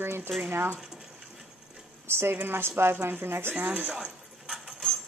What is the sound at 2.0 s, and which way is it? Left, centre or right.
Speech, right.